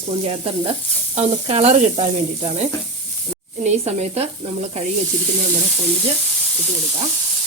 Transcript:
Spoon ചേർത്തിട്ടുണ്ട്. അതൊന്ന് colour കിട്ടാൻ വേണ്ടിയിട്ടാണ്. ഇനി ഈ സമയത്ത് നമ്മൾ കഴുകി വെച്ചിരിക്കുന്ന നമ്മുടെ കൊഞ്ച് ഇട്ട് കൊടുക്കാം.